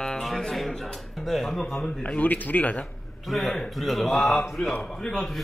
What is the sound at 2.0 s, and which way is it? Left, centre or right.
Speech, left.